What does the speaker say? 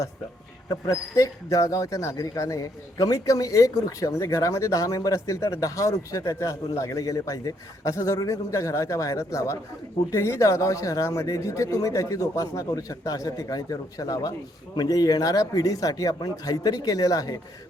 असतं. तर प्रत्येक जळगावच्या नागरिकाने कमीत कमी एक वृक्ष, म्हणजे घरामध्ये 10 मेंबर असतील तर 10 वृक्ष त्याच्या हातून लागले गेले पाहिजे. असं जरुरी नाही तुमच्या घराच्या बाहेरच लावा, कुठेही जळगाव शहरामध्ये जिथे तुम्ही त्याची जोपासना करू शकता अशा ठिकाणी ते वृक्ष लावा. म्हणजे येणाऱ्या पिढीसाठी आपण काहीतरी केलेलं आहे.